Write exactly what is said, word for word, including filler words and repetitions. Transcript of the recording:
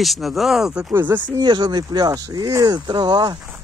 Да, такой заснеженный пляж и трава.